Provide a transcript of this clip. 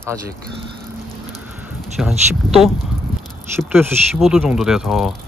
아직 지금 한 10도? 10도에서 15도 정도 돼서.